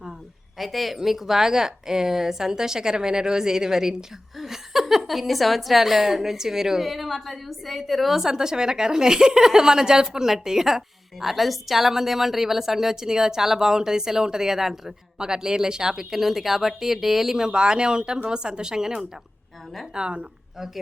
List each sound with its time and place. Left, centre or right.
0.6 s a woman's voice: centre; by 20.2 s right